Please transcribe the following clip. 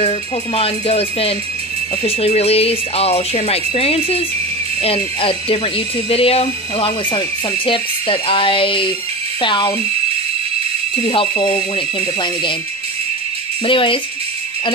Pokemon Go has been officially released, I'll share my experiences in a different YouTube video, along with some tips that I found to be helpful when it came to playing the game. But anyways,